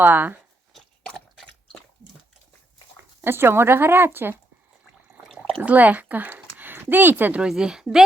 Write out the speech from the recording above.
А що, може, гаряче? Злегка. Дивіться, друзі, де